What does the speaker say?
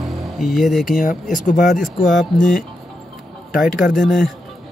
ये देखें आप, इसको बाद इसको आपने टाइट कर देना है।